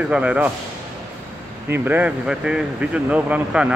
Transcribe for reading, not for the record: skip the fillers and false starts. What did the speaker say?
Galera, ó. Em breve vai ter vídeo novo lá no canal.